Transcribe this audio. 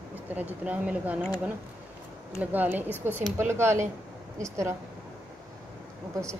इस तरह जितना हमें लगाना होगा ना लगा लें। इसको सिंपल लगा लें इस तरह, ऊपर से।